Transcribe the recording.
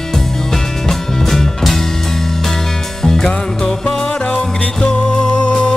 Canto para un grito.